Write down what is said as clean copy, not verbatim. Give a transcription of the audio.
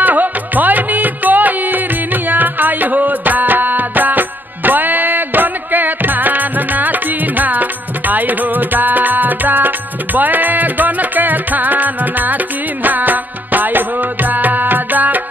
हो भैनी कोई रिनिया आई हो दादा, बैगन के थान ना चिन्हा आई हो दादा, बैगन के थान ना चिन्हा आई हो दादा।